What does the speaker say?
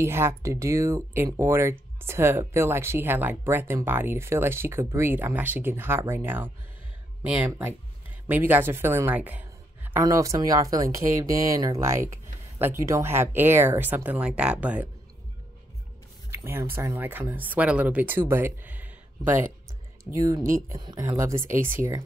Have to do in order to feel like she had like breath in body, to feel like she could breathe. I'm actually getting hot right now. Man, like maybe you guys are feeling like, I don't know if some of y'all are feeling caved in or like you don't have air or something like that. But man, I'm starting to like kind of sweat a little bit too, but you need, and I love this ace here.